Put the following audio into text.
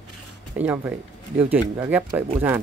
Anh em phải điều chỉnh và ghép lại bộ dàn.